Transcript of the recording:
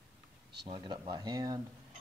Snug it up by hand.